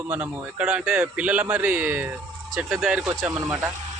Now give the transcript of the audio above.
మనము ఎక్కడ అంటే పిల్లల మర్రి చెట్ల దగ్గరికి వచ్చామన్నమాట.